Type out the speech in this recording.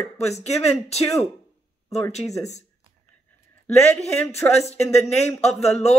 Was given to Lord Jesus. Let him trust in the name of the Lord.